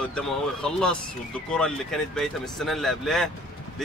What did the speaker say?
قدامه قوي يخلص، والديكوره اللي كانت بايته من السنة اللي قبلها.